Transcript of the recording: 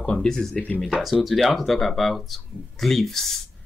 Welcome, this is APMedia. So today I want to talk about glyphs.